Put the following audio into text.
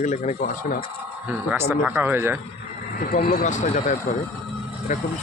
গেলে এখানে কেউ আসে না। রাস্তা ফাঁকা হয়ে যায়। খুব কম লোক রাস্তায় যাতায়াত করে। এটা খুবই।